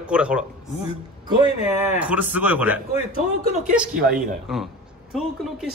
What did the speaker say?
これほら。すっごいね。これすごいこれ。こういう遠くの景色はいいのよ。うん。遠くの景